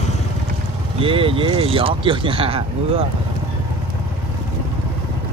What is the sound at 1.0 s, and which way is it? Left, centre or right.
Speech, centre.